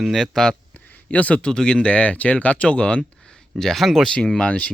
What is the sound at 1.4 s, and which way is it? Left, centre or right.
Speech, centre.